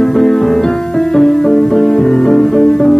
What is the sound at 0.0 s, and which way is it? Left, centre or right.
Music, centre.